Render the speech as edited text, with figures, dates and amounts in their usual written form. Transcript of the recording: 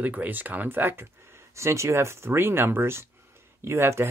The greatest common factor. Since you have three numbers, you have to